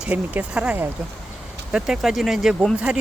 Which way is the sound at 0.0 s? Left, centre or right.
Centre.